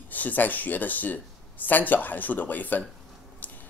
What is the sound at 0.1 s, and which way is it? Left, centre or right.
Speech, left.